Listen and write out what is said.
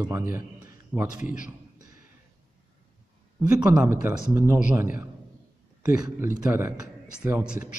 Zdecydowanie łatwiejszą. Wykonamy teraz mnożenie tych literek stojących.